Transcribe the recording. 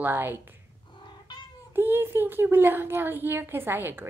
Like, do you think you belong out here? Because I agree.